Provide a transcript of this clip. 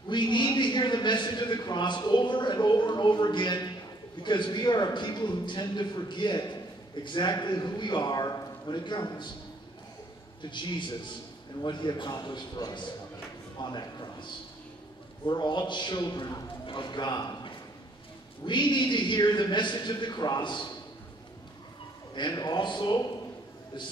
We need to hear the message of the cross over and over and over again because we are a people who tend to forget exactly who we are when it comes to Jesus and what he accomplished for us on that cross. We're all children of God. We need to hear the message of the cross and also the